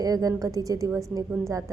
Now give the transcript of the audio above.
गणपतीचे दिवस निघून जातात.